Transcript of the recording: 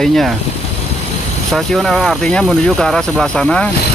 Lainnya. Stasiun LRT-nya menuju ke arah sebelah sana.